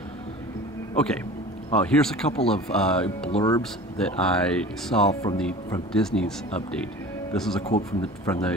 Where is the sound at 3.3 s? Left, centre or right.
Centre.